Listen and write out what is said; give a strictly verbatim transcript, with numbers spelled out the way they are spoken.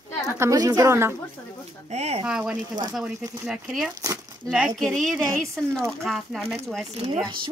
قميص مقرونة. إيه. ها ونيتا ونيتا العكريه العكري دايس النقاط نعمة واسيدي.